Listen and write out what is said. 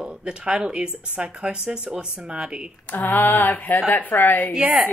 The title is Psychosis or Samadhi. Ah, I've heard that phrase. Yeah.